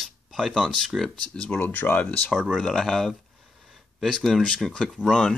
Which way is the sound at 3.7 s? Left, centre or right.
Centre.